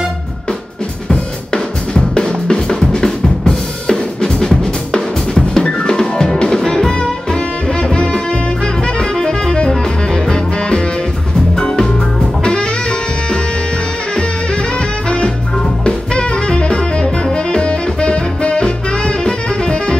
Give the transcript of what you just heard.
(no speech)